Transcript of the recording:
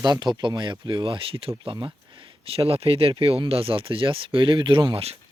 Toplama yapılıyor. Vahşi toplama. İnşallah peyderpey onu da azaltacağız. Böyle bir durum var.